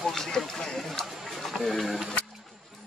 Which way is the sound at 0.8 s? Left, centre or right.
Centre.